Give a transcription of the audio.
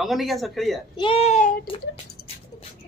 ରଙ୍ଗ ନେଇକି ଆସ, ଖେଳିବା। ଇଏ।